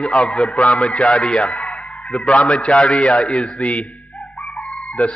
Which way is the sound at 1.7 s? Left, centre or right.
Left.